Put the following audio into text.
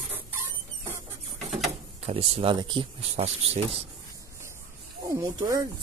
Cadê esse lado aqui? Mais fácil pra vocês. O motor.